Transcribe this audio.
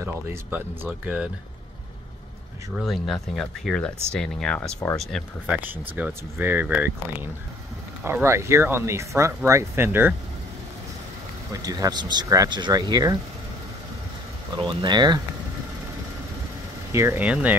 All these buttons look good. There's really nothing up here that's standing out as far as imperfections go. It's very, very clean. All right, here on the front right fender, we do have some scratches right here. A little one there, here and there.